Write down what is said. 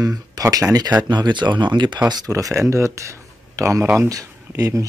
Ein paar Kleinigkeiten habe ich jetzt auch noch angepasst oder verändert. Da am Rand eben.